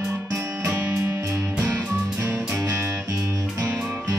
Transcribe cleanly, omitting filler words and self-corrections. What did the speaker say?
(no speech)